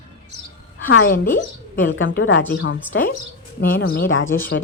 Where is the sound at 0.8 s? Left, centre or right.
Left.